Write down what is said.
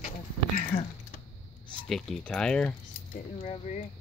Sticky tire. Spitting rubber.